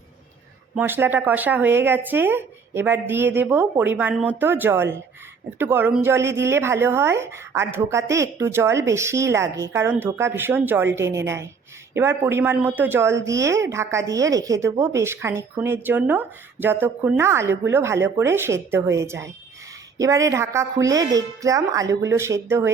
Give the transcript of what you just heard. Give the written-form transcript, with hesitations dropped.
মশলাটা কষা হয়ে গেছে, এবার দিয়ে দেব পরিমাণ মতো জল। একটু গরম জলই দিলে ভালো হয়, আর ধোকাতে একটু জল বেশিই লাগে, কারণ ধোকা ভীষণ জল টেনে নেয়। এবার পরিমাণ মতো জল দিয়ে ঢাকা দিয়ে রেখে দেবো বেশ খানিকক্ষণের জন্য, যতক্ষণ না আলুগুলো ভালো করে সেদ্ধ হয়ে যায়। এবারে ঢাকা খুলে দেখলাম আলুগুলো সেদ্ধ হয়ে।